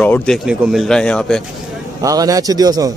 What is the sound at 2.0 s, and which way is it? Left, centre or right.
Speech, centre.